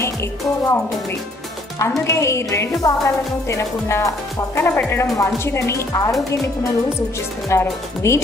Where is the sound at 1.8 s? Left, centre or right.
Left.